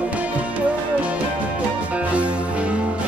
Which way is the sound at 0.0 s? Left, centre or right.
Right.